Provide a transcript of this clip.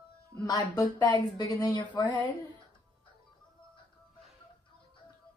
My book bag is bigger than your forehead?